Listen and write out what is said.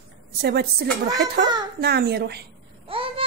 سيبها تتسلق براحتها. نعم يا روحي.